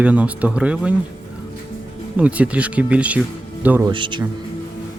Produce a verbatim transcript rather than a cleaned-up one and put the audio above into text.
дев'яносто гривень. Ну, ці трішки більші, дорожчі.